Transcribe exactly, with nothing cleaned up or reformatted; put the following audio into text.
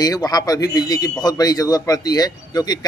वहाँ पर भी बिजली की बहुत बड़ी ज़रूरत पड़ती है, क्योंकि।